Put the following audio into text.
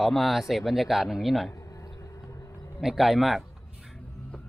อมาเสพบรรยากาศอย่างนี้หน่อย ไม่ไกลมาก